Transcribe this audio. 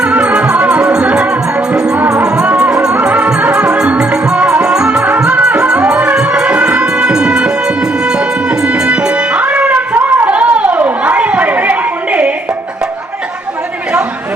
ஆடி பாடி விளையாடிக் கொண்டு மறந்துவிட்டோம்.